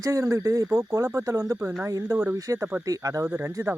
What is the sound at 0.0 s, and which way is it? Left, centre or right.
Speech, right.